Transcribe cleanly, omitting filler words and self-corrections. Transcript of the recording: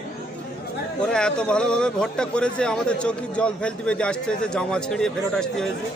ওরা এত ভালোভাবে ভোটটা করেছে, আমাদের চোখে জল ফেলতে পেতে আসতে হয়েছে, জামা ছিঁড়িয়ে ফেরত আসতে হয়েছে।